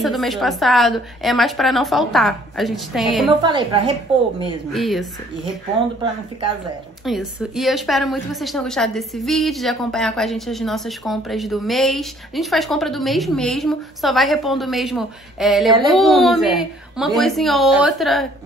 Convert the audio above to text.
Do mês passado. É mais pra não faltar. A gente tem... É como eu falei, pra repor mesmo. Isso. E repondo pra não ficar zero. Isso. E eu espero muito que vocês tenham gostado desse vídeo, de acompanhar com a gente as nossas compras do mês. A gente faz compra do mês mesmo, só vai repondo mesmo legume, uma coisinha ou outra.